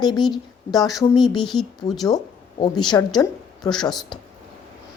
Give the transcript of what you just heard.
দেবীর দশমী বিহিত পুজো ও বিসর্জন প্রশস্ত।